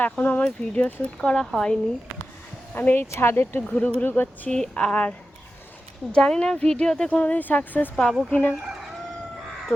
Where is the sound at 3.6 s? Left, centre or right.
Left.